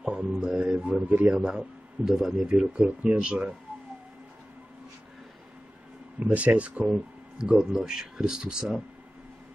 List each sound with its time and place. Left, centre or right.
0.3 s speech: centre
0.6 s speech: right
1.4 s a man's voice: centre
2.6 s speech: right
6.1 s speech: right
6.9 s speech: centre